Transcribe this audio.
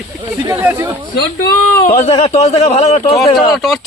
Torch দেখা, torch দেখা, ভালো করে টর্চ দেখা। টর্চ।